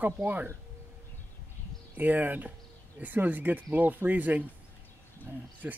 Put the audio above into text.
Up water. And as soon as it gets below freezing, it's just